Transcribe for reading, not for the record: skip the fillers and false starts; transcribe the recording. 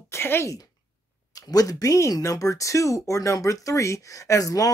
Okay with being number 2 or number 3 as long